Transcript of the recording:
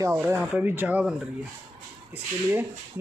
क्या हो रहा है यहाँ पे अभी जगह बन रही है इसके लिए।